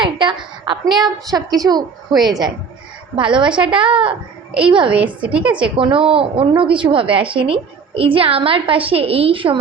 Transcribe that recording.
একটা আপনি আপ সব কিছু হয়ে যায়। ভালোবাসাটা এইভাবে এসছে, ঠিক আছে, কোনো অন্য কিছুভাবে আসেনি। এই যে আমার পাশে এই সময়।